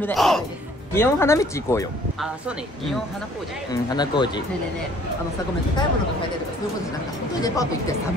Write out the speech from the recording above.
祇園花道行こうよ。あ、そうね、祇園花小路。うん、花小路。ねえねえねえ、あのさ、ごめん、高いものが買いたいとかそういうことじゃなくて、本当にデパート行って。